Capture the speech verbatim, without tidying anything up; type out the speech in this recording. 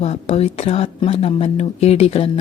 ಪವಿತ್ರ ಆತ್ಮ ನಮ್ಮನ್ನು ಏಡಿಗಳನ್ನ.